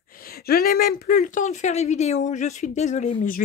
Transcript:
Je n'ai même plus le temps de faire les vidéos. Je suis désolée, mais je vais